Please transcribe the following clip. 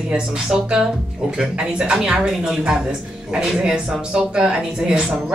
Hear some soca. Okay. I already know you have this. Okay. I need to hear some soca. I need to hear some.